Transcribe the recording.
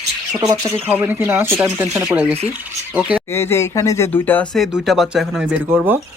ছোট বাচ্চাকে খাওয়াবে নাকি না সেটা আমি টেনশনে পড়ে গেছি। ওকে, এই যে এখানে যে দুইটা আছে, দুইটা বাচ্চা এখন আমি বের করব।